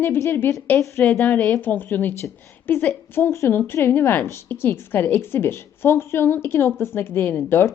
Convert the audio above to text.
Bir f r'den r'ye fonksiyonu için bize fonksiyonun türevini vermiş. 2x kare eksi 1. Fonksiyonun iki noktasındaki değerini 4.